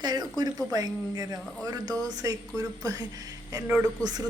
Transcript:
കുരുപ്പ് ഭയങ്കര. ഒരു ദിവസം ഈ കുരുപ്പ് എന്നോട് കുസൃതി.